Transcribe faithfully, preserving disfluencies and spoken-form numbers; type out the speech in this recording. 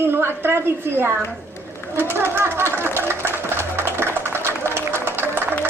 A k tradíciám.